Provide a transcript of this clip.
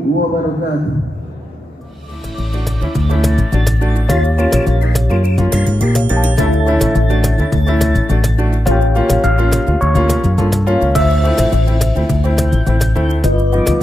Wabarakatuh.